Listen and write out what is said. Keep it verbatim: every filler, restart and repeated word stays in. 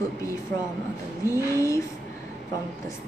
Could be from the leaf, from the